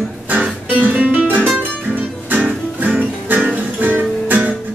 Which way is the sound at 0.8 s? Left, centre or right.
Right.